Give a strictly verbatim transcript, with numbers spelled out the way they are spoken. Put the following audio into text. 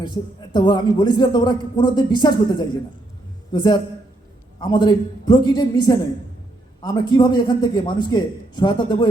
তো আমি বলেছিলাম, তো ওরা কোনোদিন বিশ্বাস করতে চাইছে না। তো স্যার, আমাদের এই প্রকৃতির মিশনে আমরা কিভাবে এখান থেকে মানুষকে সহায়তা দেবো?